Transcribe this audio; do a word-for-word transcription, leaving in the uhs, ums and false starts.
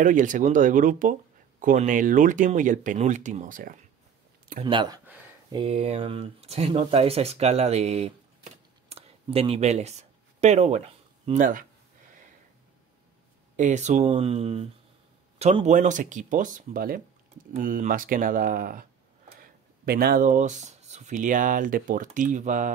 Y el segundo de grupo con el último y el penúltimo, o sea, nada. Eh, se nota esa escala de, de niveles. Pero bueno, nada. Es un... Son buenos equipos, ¿vale? Más que nada Venados, su filial, Deportiva.